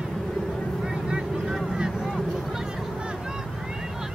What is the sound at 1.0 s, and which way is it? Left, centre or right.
Vehicle, right.